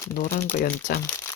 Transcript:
노란 거 연장.